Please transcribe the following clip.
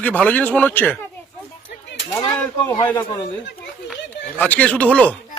কি ভালো জিনিস মনে হচ্ছে? না না, এরকম হয় না কোনোদিন। আজকে শুধু হলো?